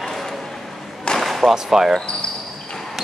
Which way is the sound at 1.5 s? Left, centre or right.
Centre.